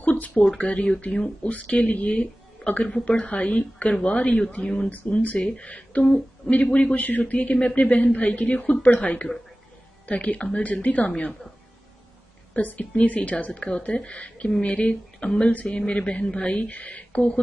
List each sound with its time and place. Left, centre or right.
0.0 s a sound: left
0.6 s a woman's voice: left
2.0 s a woman's voice: left
4.8 s a woman's voice: left
5.4 s speech: left
6.0 s a sound: centre
6.5 s a woman's voice: left
7.0 s a woman's voice: left
12.5 s a woman's voice: left